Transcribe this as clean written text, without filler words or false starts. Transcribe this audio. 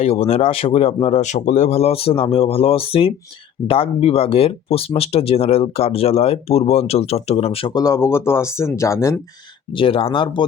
ভাই বোনেরা, আশা করি আপনারা সকলে ভালো আছেন, আমিও ভালো আছি। ডাক বিভাগের পোস্টমাস্টার জেনারেল কার্যালয়, পূর্ব অঞ্চল, চট্টগ্রাম। সকলে অবগত আছেন, জানেন যে রানার পদ।